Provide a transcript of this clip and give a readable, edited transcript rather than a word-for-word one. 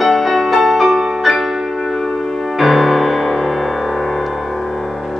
(no speech)